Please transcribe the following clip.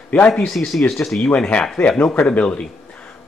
The IPCC is just a UN hack. They have no credibility.